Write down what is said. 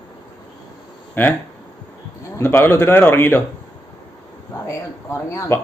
ഏ, ഇന്ന് പകൽ ഒത്തിരി നേരം ഉറങ്ങിയില്ലോ. ഉറങ്ങിയോ?